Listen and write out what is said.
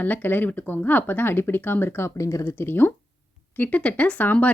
நல்லா கிளறி விட்டுக்கோங்க. அப்போ தான் அடி பிடிக்காமல் இருக்கா அப்படிங்கிறது தெரியும். கிட்டத்தட்ட சாம்பார்.